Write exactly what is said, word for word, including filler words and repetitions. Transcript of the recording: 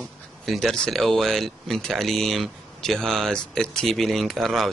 الدرس الأول من تعليم جهاز ال TP-Link ال router.